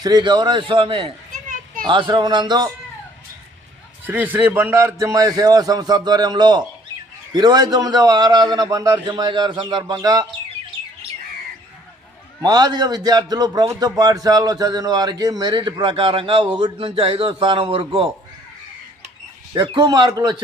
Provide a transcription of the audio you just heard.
శ్రీ గౌరవ స్వామి ఆశ్రమనందు శ్రీ శ్రీ బండారు తిమ్మయ్య సేవా సంస్థ ఆధ్వర్యంలో 29వ ఆరాధన బండారు తిమ్మయ్య గారి సందర్భంగా మాదిగ విద్యార్థులు ప్రభుత్వ పాఠశాలలో చదివిన వారికి మెరిట్ ప్రకారంగా 1 నుంచి 5వ స్థానం వరకు ఎక్కువ మార్కులు వచ్చే.